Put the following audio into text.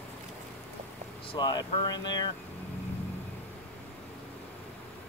Slide her in there.